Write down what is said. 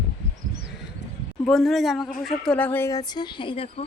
বন্ধুরা, জামা কাপড় সব তোলা হয়ে গেছে, এই দেখো।